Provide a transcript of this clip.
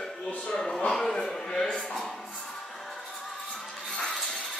We'll start in 1 minute, okay?